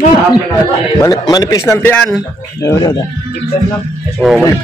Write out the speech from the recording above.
Manipis ng tiyan. Oh,